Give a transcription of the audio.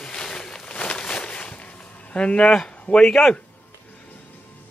And away you go.